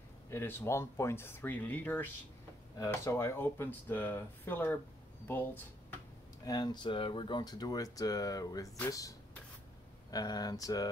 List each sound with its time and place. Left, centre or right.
0.3 s speech: centre
10.1 s speech: centre